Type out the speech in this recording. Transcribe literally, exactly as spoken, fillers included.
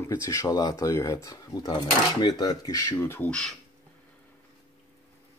Pici saláta jöhet, utána ismételt kis sült hús.